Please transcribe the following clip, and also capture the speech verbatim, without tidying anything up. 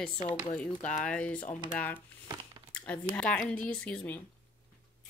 It's so good, you guys. Oh my god. If you have gotten these, excuse me.